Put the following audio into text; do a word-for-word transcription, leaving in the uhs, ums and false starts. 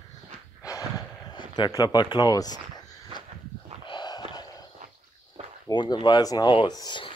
Der Klapper Klaus wohnt im Weißen Haus.